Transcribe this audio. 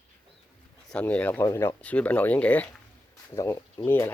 ซ้ำนี่แหละครับพ่อแม่พี่น้องชีวิตบ้านนอกยังไง ต้องมีอะไร